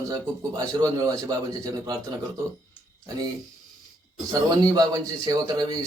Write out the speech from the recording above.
खूप खूप आशीर्वाद मिळावा अशी बाबांच्या चरणी प्रार्थना करतो आणि सर्वांनी बाबांची सेवा करावी.